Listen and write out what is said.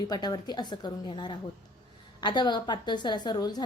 पोळीपाटावरती असं करून घेणार आहोत. आता बघा, पातळसर असा रोल झाला.